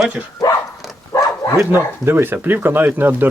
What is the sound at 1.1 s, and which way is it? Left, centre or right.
Bow-wow, left.